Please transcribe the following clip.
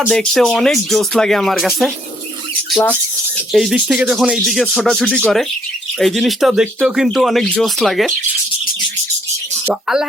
দেখতে অনেক জোস লাগে আমার কাছে। প্লাস এই দিক থেকে যখন এই দিকে ছোটাছুটি করে, এই জিনিসটা দেখতেও কিন্তু অনেক জোস লাগে। তো আল্লাহ।